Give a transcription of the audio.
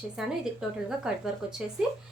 చేశాను. ఇది టోటల్గా కట్ వర్క్ వచ్చేసి.